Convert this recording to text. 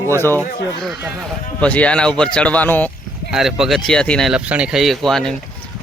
છો. પછી આના ઉપર ચડવાનું, અરે પગથિયાથી ને લપસણી ખાઈ શકવાની.